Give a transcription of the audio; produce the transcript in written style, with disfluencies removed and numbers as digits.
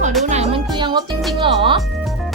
ขอดูหน่อยมันคือยางลบจริงๆหรอ?